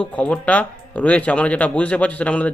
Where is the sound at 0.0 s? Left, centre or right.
Centre.